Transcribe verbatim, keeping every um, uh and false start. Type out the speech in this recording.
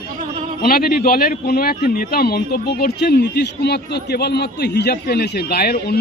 ওনাদেরই দলের কোনো এক নেতা মন্তব্য করছেন, নীতিশ কুমার তো কেবলমাত্র হিজাব টেনেছে, গায়ের অন্য।